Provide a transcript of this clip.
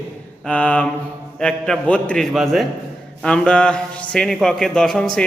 1:32 বাজে। আমরা শ্রেণীকক্ষে দশম শ্রেণী।